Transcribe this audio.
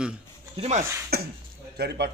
Gini, Mas, daripada